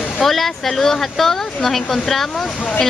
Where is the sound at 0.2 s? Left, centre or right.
Centre.